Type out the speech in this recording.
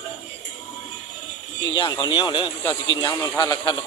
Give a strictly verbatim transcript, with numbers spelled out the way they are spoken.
ปิ้งย่างข้าวเหนียวเลยเจ้าสิกินหยังมันพาราคา。